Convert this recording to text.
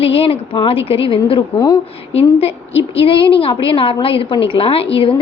இதுலேயே எனக்கு பாதி கறி வெந்திருக்கும். இதையே நீங்கள் அப்படியே நார்மலாக இது பண்ணிக்கலாம். இது வந்து.